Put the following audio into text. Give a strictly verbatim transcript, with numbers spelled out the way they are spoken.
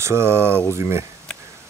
さあ、大締め。